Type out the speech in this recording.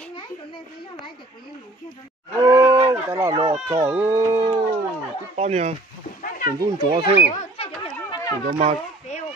Ô, ta là lò trò, ô, cái bao nhiêu, cũng run chúa thôi, cũng cho mà.